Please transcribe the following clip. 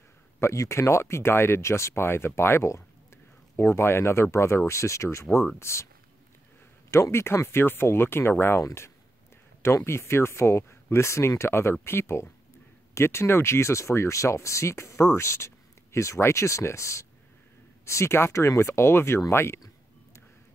But you cannot be guided just by the Bible or by another brother or sister's words. Don't become fearful looking around. Don't be fearful listening to other people. Get to know Jesus for yourself. Seek first his righteousness. Seek after him with all of your might.